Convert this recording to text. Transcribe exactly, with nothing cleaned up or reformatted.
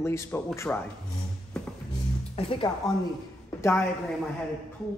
Least, but we'll try. I think I, on the diagram I had it pulled.